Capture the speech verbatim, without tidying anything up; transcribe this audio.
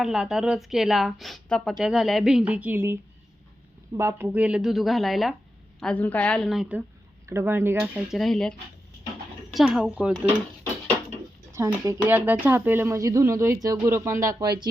आणला आता रस केला, चपात्या झाल्या, भेंडी केली. बापू गेले दूध घालायला, अजून काय आलं नाही. तर इकडं भांडी घासायची राहिल्यात. चहा उकळतोय छानपैकी. एकदा चहा प्यायलं म्हणजे धुणं धुवायचं, गुरं पण दाखवायची.